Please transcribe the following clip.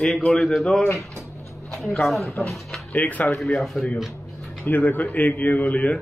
एक गोली दे दो और काम खत्म, एक साल के लिए आप फ्री हो। ये देखो एक ये गोली है।